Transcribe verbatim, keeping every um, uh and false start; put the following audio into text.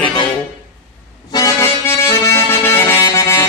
No.